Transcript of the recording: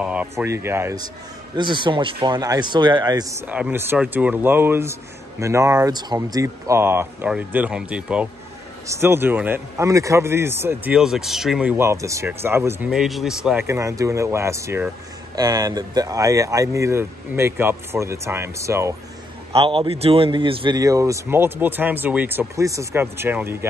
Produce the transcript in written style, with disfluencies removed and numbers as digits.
for you guys. This is so much fun. I'm going to start doing Lowe's, Menards, Home Depot. Already did Home Depot. Still doing it. I'm going to cover these deals extremely well this year because I was majorly slacking on doing it last year, and I need to make up for the time. So I'll be doing these videos multiple times a week, so please subscribe to the channel, you guys.